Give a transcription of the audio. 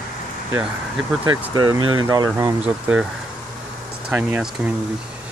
Yeah, it protects the $1 million homes up there. It's a tiny ass community.